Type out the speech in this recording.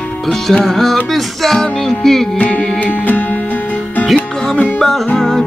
'Cause I'll be standing here. You coming back.